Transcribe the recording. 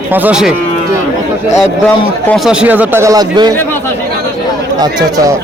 85, একদম 85,000 টাকা লাগবে। আচ্ছা আচ্ছা।